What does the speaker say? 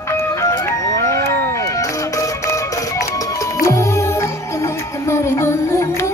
내가 말해.